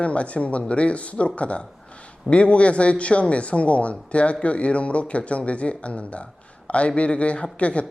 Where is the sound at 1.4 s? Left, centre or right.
Left.